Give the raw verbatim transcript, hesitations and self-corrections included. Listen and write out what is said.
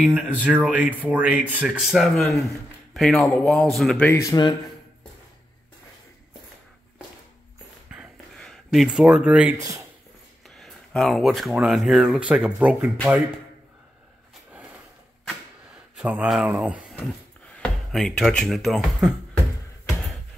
zero eight four eight six seven. Paint all the walls in the basement. Need floor grates. I don't know what's going on here. It looks like a broken pipe. Something, I don't know. I ain't touching it though.